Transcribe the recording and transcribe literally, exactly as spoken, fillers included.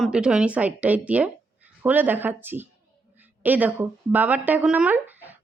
Complete হয়নি সাইডটাই দিয়ে, হলে দেখাচ্ছি। এই দেখো, বাবারটা এখন আমার।